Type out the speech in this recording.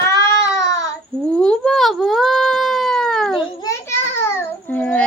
ও বাবা। হ্যাঁ।